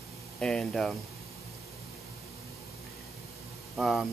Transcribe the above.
And